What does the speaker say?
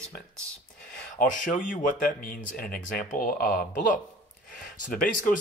I'll show you what that means in an example below. So the base goes